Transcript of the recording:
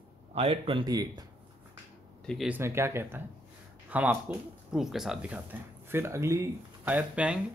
आयत 28, ठीक है, इसमें क्या कहता है हम आपको प्रूफ के साथ दिखाते हैं। फिर अगली आयत पे आएंगे।